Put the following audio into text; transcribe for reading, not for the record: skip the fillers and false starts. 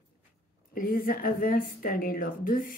Ils avaient installé leurs deux